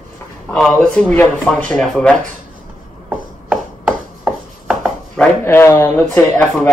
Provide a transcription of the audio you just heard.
Let's say we have a function f of x, right? And let's say f of